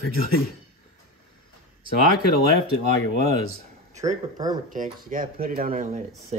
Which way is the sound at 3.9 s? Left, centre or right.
Right.